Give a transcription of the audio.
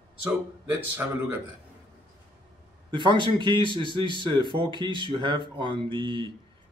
So let's have a look at that. The function keys is these four keys you have on the